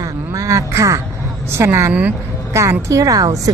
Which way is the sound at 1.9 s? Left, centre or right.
Right.